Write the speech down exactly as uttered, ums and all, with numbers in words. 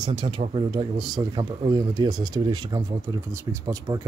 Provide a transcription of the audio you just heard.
ten talk radio dot your dot com, but early on the D S S T V station dot com, four thirty for this week's sports broadcast.